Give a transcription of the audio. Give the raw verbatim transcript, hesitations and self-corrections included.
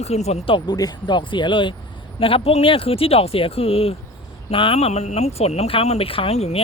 คืนฝนตกดูดิดอกเสียเลยนะครับ พวกเนี้ยคือที่ดอกเสียคือ น้ำอ่ะมันน้ำฝนน้ำค้างมันไปค้างอยู่เนี้ย